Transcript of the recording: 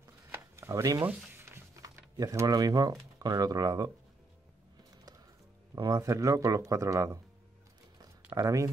Abrimos y hacemos lo mismo con el otro lado. Vamos a hacerlo con los cuatro lados. Ahora mismo.